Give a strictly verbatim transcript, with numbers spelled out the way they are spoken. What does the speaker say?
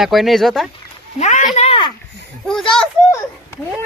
કોઈ નહીં જોતા? ના ના, હું જાઉં છું. હું.